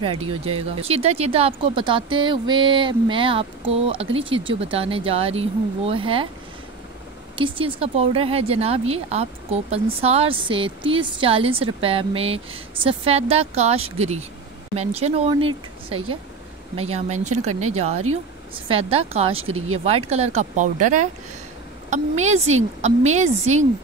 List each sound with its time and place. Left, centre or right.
0.0 s speech: centre
0.3 s speech: right
0.7 s speech: centre
7.3 s speech: centre